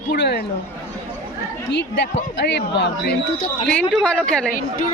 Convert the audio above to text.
পুরো এলো। কি দেখো, আরে বাপরে, পিন্টু ভালো খেলে। পিন্টুর।